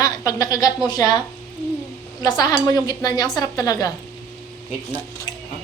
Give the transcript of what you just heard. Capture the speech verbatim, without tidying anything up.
Pag nakagat mo siya, lasahan mo yung gitna niya. Ang sarap talaga. Gitna.